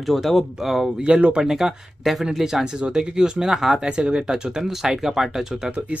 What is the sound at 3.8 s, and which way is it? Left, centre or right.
Speech, right.